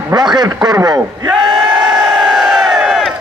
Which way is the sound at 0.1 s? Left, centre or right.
Right.